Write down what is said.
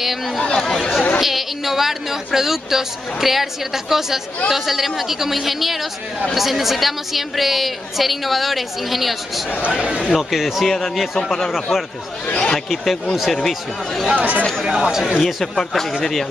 Innovar nuevos productos, crear ciertas cosas. Todos saldremos aquí como ingenieros, entonces necesitamos siempre ser innovadores, ingeniosos. Lo que decía Daniel son palabras fuertes. Aquí tengo un servicio y eso es parte de la ingeniería.